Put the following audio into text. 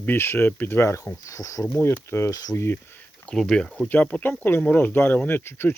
Більш під верхом формують свої клуби. Хоча потім, коли мороз вдарив, вони чуть-чуть.